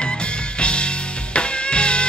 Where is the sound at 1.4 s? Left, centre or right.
Left.